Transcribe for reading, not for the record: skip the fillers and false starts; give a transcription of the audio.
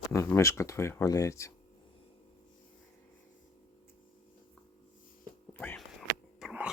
Мишка твоя валяється. Ой.